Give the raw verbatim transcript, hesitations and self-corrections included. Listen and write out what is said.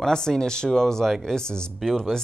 When I seen this shoe, I was like, this is beautiful. This